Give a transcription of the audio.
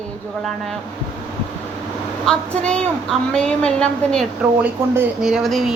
പേജുകളാണ്. അച്ഛനെയും അമ്മയെയുമെല്ലാം തന്നെ ട്രോളിക്കൊണ്ട് നിരവധി.